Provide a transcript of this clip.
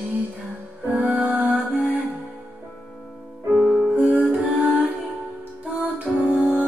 た雨に二人の。